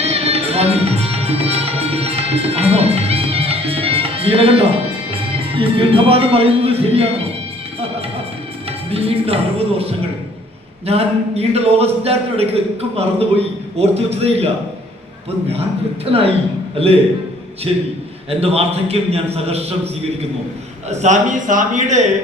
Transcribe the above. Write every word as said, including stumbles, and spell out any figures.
സ്വാമി ആണോ? നീലകണ്ഠ, ഈ തീർത്ഥപാദം പറയുന്നത് ശരിയാണോ? നീണ്ട അറുപത് വർഷങ്ങൾ ഞാൻ നീണ്ട ലോകസഞ്ചാരത്തിനിടയ്ക്ക് ഒക്കെ മറന്നുപോയി, ഓർത്തു വെച്ചതേയില്ല. അപ്പൊ ഞാൻ വൃദ്ധനായി അല്ലേ? ശരി, എന്റെ വാർദ്ധക്യം ഞാൻ സഹർഷം സ്വീകരിക്കുന്നു. സ്വാമി, സ്വാമിയുടെ.